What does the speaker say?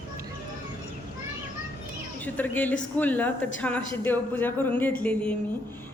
तर गेली स्कूलला, तर छान अशी देवपूजा करून घेतलेली आहे मी.